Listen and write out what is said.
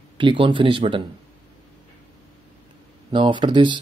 Click on finish button. Now after this,